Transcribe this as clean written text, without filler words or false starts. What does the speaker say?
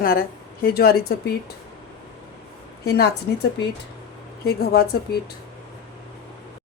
आहे. हे ज्वारीचं पीठ, हे नाचणीचं पीठ, हे गव्हाचं पीठ.